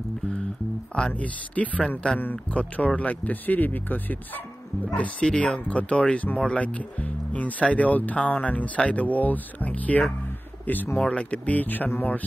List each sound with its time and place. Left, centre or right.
0.9 s speech: centre